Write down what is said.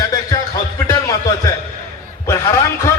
त्यापेक्षा हॉस्पिटल महत्वाचं आहे. पण हरामखोर.